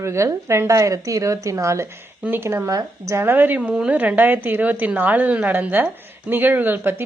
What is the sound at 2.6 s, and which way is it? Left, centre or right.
Speech, right.